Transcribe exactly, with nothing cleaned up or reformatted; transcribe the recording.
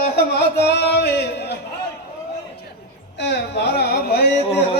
માતા આવે એ મારા ભાઈ.